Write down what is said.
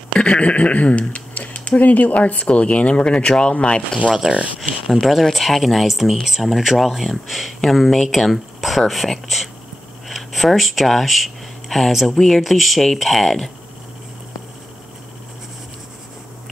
We're going to do art school again, and we're going to draw my brother. My brother antagonized me, so I'm going to draw him, and I'm going to make him perfect. First, Josh has a weirdly shaped head.